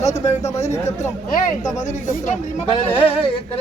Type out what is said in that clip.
మేము ఇంతమంది నీకు చెప్తున్నాం, ఇంతమంది నీకు చెప్తున్నాం.